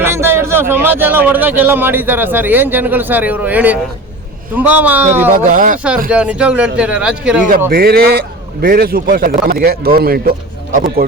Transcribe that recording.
ಹಿಡಿದು ಸಮಾಜ ಎಲ್ಲ ಹೊಡೆದಾಗೆಲ್ಲ ಮಾಡಿದ್ದಾರೆ ಸರ್. ಏನ್ ಜನಗಳು ಸರ್ ಇವರು ಹೇಳಿ? ತುಂಬಾ ಸರ್, ಸರ್, ನಿಜವಾಗ್ಲೂ ಹೇಳ್ತಾರೆ ರಾಜಕೀಯ. ಈಗ ಬೇರೆ ಬೇರೆ ಸೂಪರ್ ಸ್ಟಾರ್ಗೆ ಗೌರ್ಮೆಂಟು ಅಪ್ರೂವ್.